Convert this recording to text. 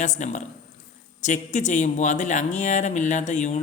Number check ചെയ്യുമ്പോൾ അതിൽ അംഗീകാരമില്ലാത്ത.